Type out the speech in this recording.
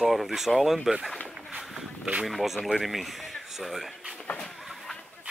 Side of this island, but the wind wasn't letting me, so.